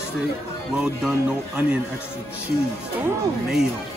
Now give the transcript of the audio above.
Steak, well done, no onion, extra cheese, mayo.